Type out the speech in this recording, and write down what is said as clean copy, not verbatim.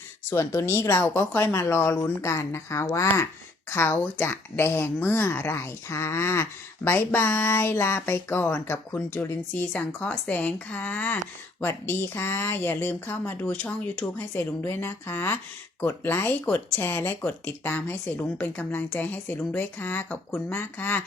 ส่วนตัวนี้เราก็ค่อยมารอลุ้นกันนะคะว่าเขาจะแดงเมื่อไหร่ค่ะ bye bye ลาไปก่อนกับคุณจุลินทรีย์สังเคราะห์แสงค่ะหวัดดีค่ะ อย่าลืมเข้ามาดูช่อง YouTube ให้เสลุงด้วยนะคะ กดไลค์ กดแชร์ และกดติดตามให้เสลุงเป็นกำลังใจให้เสลุงด้วยค่ะ ขอบคุณมากค่ะ